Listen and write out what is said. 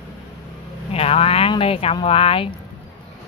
Rồi ăn đi, cầm hoài.